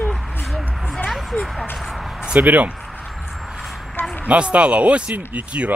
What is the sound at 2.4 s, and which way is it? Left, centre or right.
Speech, right.